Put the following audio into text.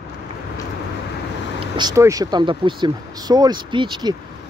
Что еще там, допустим, соль, спички.